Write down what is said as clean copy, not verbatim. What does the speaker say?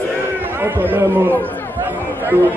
Ekele m.